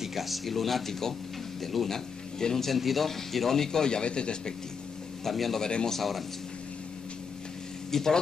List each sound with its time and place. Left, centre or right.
0.0 s speech: centre
2.3 s speech: centre
2.7 s speech: centre
3.1 s speech: centre; by 4.6 s left
5.2 s speech: centre
7.9 s speech: centre